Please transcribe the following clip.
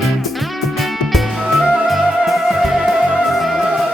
(no speech)